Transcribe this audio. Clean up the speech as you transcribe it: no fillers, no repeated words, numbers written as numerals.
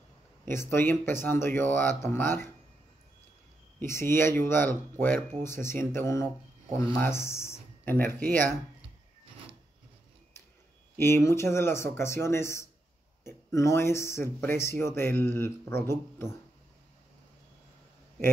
Estoy empezando yo a tomar y sí ayuda al cuerpo, se siente uno con más energía. Y muchas de las ocasiones no es el precio del producto.